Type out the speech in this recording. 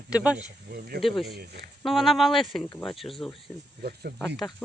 Ти бачиш? Дивись. Ну, вона малесенька, бачиш, зовсім. Так це А так.